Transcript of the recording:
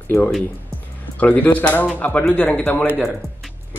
Yoi. Kalau gitu sekarang apa dulu, Jar, yang kita mulai, Jar?